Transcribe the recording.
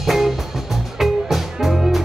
(no speech)